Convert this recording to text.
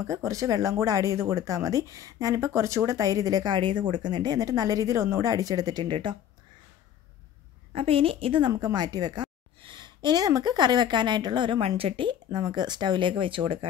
നമുക്ക് കുറച്ച് വെള്ളം കൂടെ ആഡ് ചെയ്ത് കൊടുത്താൽ മതി. ഞാനിപ്പോൾ കുറച്ചുകൂടെ തൈര് ഇതിലേക്ക് ആഡ് ചെയ്ത് കൊടുക്കുന്നുണ്ട്. എന്നിട്ട് നല്ല രീതിയിൽ ഒന്നുകൂടെ അടിച്ചെടുത്തിട്ടുണ്ട് കേട്ടോ. അപ്പോൾ ഇനി ഇത് നമുക്ക് മാറ്റി വെക്കാം. ഇനി നമുക്ക് കറി വെക്കാനായിട്ടുള്ള ഒരു മൺചട്ടി നമുക്ക് സ്റ്റൗവിലേക്ക് വെച്ച് കൊടുക്കാം.